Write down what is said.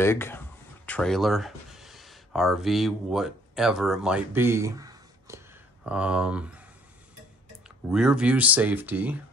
Trailer, RV, whatever it might be. Rear view safety.